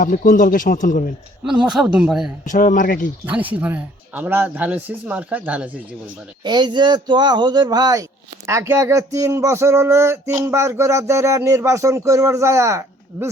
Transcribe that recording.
আপনি কোন দলকে সমর্থন করবেন? মানে মশা দম পারে। সবাই মার্কা কি? ধানের শীষ পারে। আমরা ধানের শীষ মার্কায় ধানের শীষ জীবন পারে। এই যে তোয়া হুজুর ভাই একে একে 3 বছর হলে তিনবার করে দেরা নির্বাচন করবার যায়।